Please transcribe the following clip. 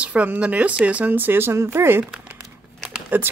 From the new season, season 3. It's